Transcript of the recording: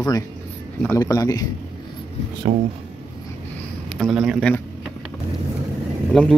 Eh. Nakalawit palagi. So, tanggal na lang yung antena. Walang.